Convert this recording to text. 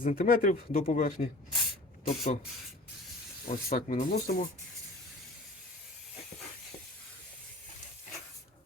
См до поверхні. Тобто ось так ми наносимо.